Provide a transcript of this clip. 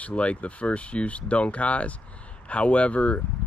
Like the first use Dunk Highs. However,